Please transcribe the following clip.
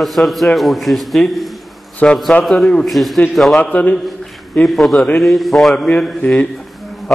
Сърце, очисти сърцата ни, очисти телата ни и подари ни Твоя мир и